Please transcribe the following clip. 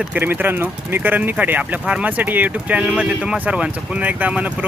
शेतकरी मित्रांनो, मी करण निखाडे, आपल्या फार्मासिटी या यूट्यूब चॅनलमध्ये तुम्हा सर्वांचं पुन्हा एकदा मनपूर्वक.